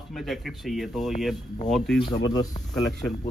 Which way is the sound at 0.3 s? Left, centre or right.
Centre.